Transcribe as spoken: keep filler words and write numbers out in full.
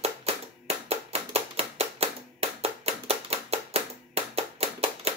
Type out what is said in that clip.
(no speech)